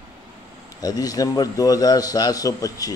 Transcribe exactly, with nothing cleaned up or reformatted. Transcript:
हदीस नंबर दो हज़ार सात सौ पच्चीस।